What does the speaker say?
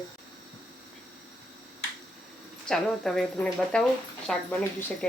ચાલો તો હવે તમને બતાવું શાક બની ગયું છે કે.